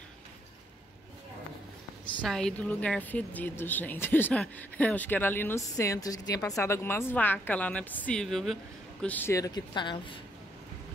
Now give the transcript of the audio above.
Saí do lugar fedido, gente. Já, eu acho que era ali no centro, acho que tinha passado algumas vacas lá, não é possível, viu? Com o cheiro que tava.